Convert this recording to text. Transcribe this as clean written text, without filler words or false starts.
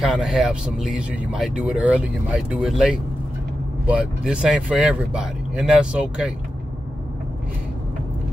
Kind of have some leisure. You might do it early, you might do it late, but this ain't for everybody, and that's okay.